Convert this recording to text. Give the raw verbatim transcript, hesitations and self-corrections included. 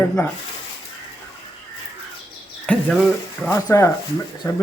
జల్ రాష్ట్ర సభ్యు.